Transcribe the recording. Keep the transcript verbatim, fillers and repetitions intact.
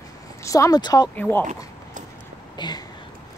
So I'm gonna talk and walk.